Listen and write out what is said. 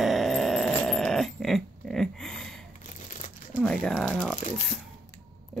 Oh my God, all this.